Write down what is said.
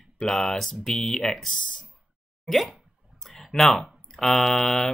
plus bx. Okay? Now,